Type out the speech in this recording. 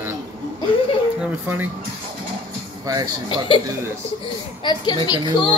That'd be funny if I actually fucking do this. That's gonna be cool.